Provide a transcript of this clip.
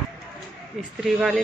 स्त्री वाले।